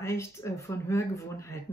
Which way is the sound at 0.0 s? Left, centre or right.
Centre.